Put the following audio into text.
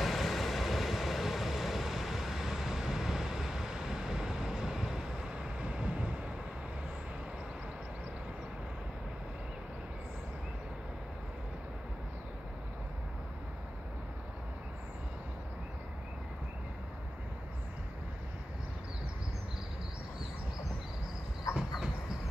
(no speech)